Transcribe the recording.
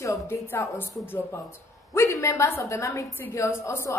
Of data on school dropout. We, the members of Dynamic TGirls, also